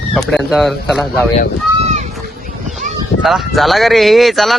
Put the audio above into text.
कपड्यांचा. चला जाऊया. चला, झाला का रे हे? चला.